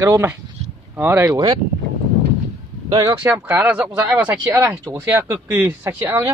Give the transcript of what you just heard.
Chrome này. Đó, đầy đủ hết. Đây các xem khá là rộng rãi và sạch sẽ này, chủ xe cực kỳ sạch sẽ các nhé.